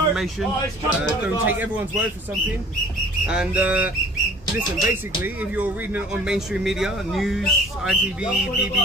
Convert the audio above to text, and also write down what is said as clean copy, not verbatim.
Information. Don't take everyone's word for something. And listen, basically, if you're reading it on mainstream media, news, ITV,